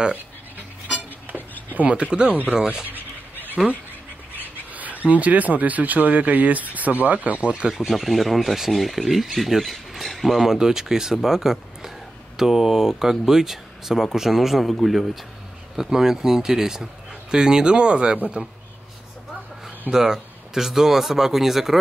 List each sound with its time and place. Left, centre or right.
1.7 s speech: right
3.6 s speech: centre
4.7 s speech: right
7.7 s speech: centre
19.9 s speech: centre